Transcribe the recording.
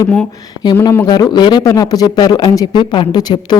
ఏమో యమునమ్మ గారు వేరే పని అప్పచెప్పారు అని చెప్పి పండు చెప్తూ.